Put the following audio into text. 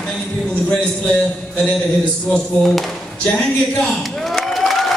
Many people, the greatest player that ever hit a squash ball, Jahangir Khan.